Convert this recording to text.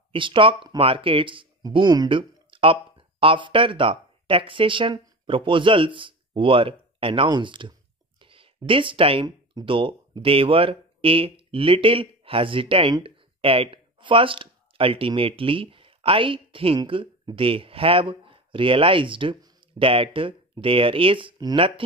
Stock markets boomed up after the taxation proposals were announced. This time, though, they were a little hesitant at first. Ultimately, I think they have realized that there is nothing.